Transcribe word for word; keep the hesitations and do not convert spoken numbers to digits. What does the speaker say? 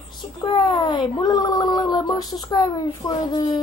Subscribe! More subscribers for the.